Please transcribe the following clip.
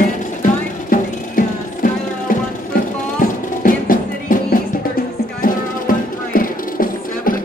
And tonight, the Schuyler R1 football, Kansas City East versus Schuyler R1 Rams, 7